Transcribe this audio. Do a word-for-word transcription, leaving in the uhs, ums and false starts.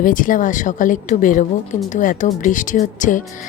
ভেবেছিলাম আজ সকালে একটু বেরোবো, কিন্তু এত বৃষ্টি হচ্ছে।